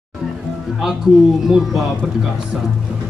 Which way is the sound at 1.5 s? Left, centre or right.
Centre.